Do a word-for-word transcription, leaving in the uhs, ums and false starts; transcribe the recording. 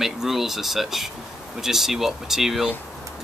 Make rules as such. We'll just see what material.